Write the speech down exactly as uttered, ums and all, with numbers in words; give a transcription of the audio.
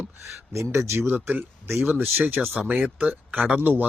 നിന്റെ ജീവിതത്തിൽ ദൈവം നിശ്ചയിച്ച സമയത്ത് കടന്നു.